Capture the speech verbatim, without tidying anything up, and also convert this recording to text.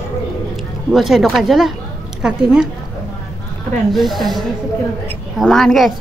Buat sendok aja lah kakinya. Keren gue sendoknya sikil. Makan guys.